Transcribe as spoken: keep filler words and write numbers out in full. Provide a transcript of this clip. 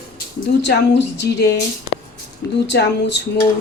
দু চামচ জিরে, দু চামচ মৌরি।